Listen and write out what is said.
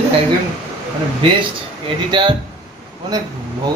একজন মানে best editor, মানে।